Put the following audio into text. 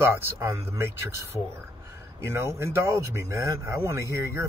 Thoughts on The Matrix 4. You know, indulge me, man. I want to hear your